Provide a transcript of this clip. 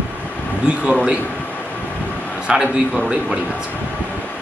2 करोडै 2.5 करोडै बढी भएको छ।